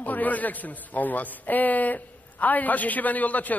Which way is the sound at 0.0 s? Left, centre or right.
Left.